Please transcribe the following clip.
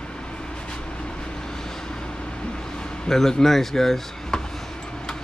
They look nice, guys.